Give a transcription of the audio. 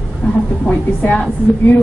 I have to point this out. This is a beautiful